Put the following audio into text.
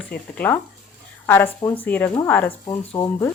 சேர்த்துக்கலாம். அரை ஸ்பூன் சீரகம், அரை ஸ்பூன் சோம்பு.